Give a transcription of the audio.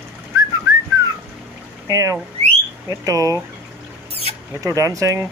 Meow. Mittu. Mittu dancing.